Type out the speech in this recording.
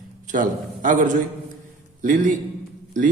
ચાલો આગળ જોઈ. લીલી.